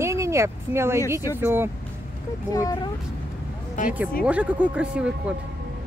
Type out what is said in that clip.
Не-не-не, смело идите, все будет. Идите, боже, какой красивый кот.